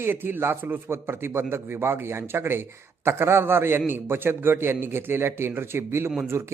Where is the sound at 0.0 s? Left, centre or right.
Right.